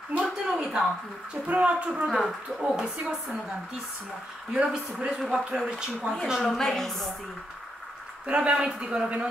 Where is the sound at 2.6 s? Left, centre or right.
Centre.